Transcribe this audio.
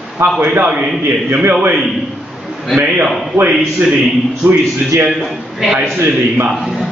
它回到原点有没有位移？没有，位移是0，除以时间还是0嘛。